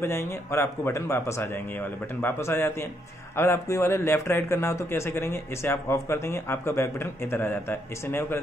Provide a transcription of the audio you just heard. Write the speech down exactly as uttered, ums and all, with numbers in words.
बजाएंगे और आपको बटन वापस आ जाएंगे, ये वाले बटन वापस आ जाते हैं। अगर आपको ये वाले लेफ्ट राइट करना हो तो कैसे करेंगे, इसे आप ऑफ कर देंगे, आपका बैक बटन इधर आ जाता है। इसे नेव कर।